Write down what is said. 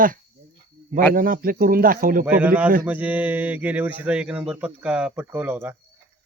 बैलांना आपले करून दाखवलं. बैलांना आज पब्लिक. म्हणजे गेल्या वर्षीचा एक नंबर पटकवला होता.